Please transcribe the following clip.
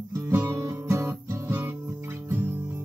(no speech)